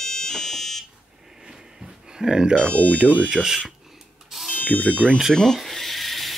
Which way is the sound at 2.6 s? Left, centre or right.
Left.